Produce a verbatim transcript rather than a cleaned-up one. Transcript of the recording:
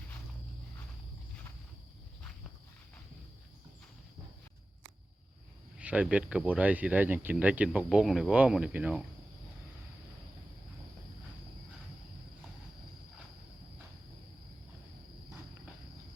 ใส่เบ็ดก็บ่ได้สิได้หยังกินได้กินผักบงเลยบ่มื้อนี้พี่น้อง